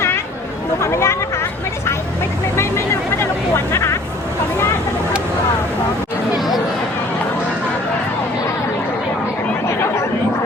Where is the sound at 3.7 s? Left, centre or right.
Left.